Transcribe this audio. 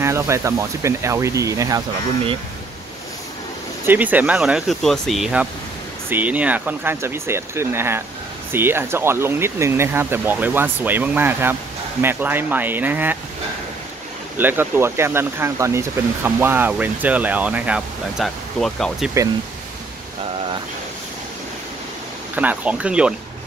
แล้วไฟตัดหมอกที่เป็น LED นะครับสำหรับรุ่นนี้ ที่พิเศษมากกว่านั้นก็คือตัวสีครับ สีเนี่ยค่อนข้างจะพิเศษขึ้นนะฮะ สีอาจจะอ่อนลงนิดนึงนะครับ แต่บอกเลยว่าสวยมากๆครับ แม็กลายใหม่นะฮะ แล้วก็ตัวแก้มด้านข้างตอนนี้จะเป็นคำว่า Ranger แล้วนะครับ หลังจากตัวเก่าที่เป็น ขนาดของเครื่องยนต์